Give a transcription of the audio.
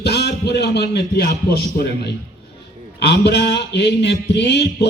তারপরে আমার নেত্রী আপোষ করে নাই। আমরা এই নেত্রীর।